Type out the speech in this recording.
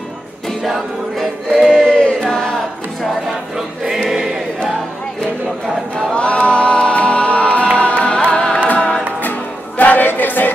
Y la burretera cruza la frontera de otro carnaval. Dale que se